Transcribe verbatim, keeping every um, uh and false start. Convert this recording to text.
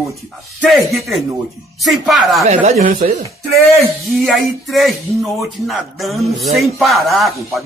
Três dias e três noites, sem parar. É verdade isso aí, né? Três dias e três noites nadando sem parar, compadre.